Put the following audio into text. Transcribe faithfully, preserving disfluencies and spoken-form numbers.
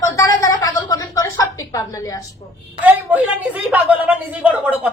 যারা যারা পাগল কমেন্ট করে সব ঠিক পাবনা নিয়ে আসবো। এই মহিলা নিজেই পাগল, আবার নিজেই বড় বড় কথা।